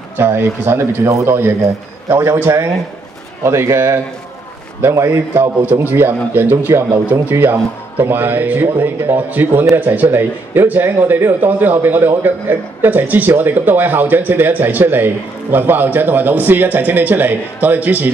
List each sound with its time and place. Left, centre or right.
0.2 s a man's voice: right
3.4 s a man's voice: right
5.7 s a man's voice: right